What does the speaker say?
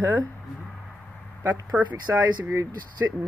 Huh? About the perfect size if you're just sitting.